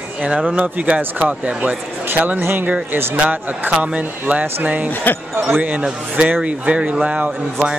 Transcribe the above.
And I don't know if you guys caught that, but Kellenhanger is not a common last name. We're in a very, very loud environment.